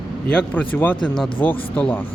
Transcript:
Як працювати на двох столах?